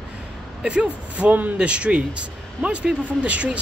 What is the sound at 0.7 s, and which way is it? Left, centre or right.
Speech, centre.